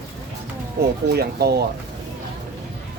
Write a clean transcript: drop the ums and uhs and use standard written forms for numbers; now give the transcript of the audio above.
โอ้ปูอย่างโตอ่ะ